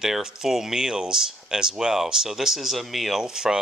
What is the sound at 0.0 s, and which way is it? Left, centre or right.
Speech, centre.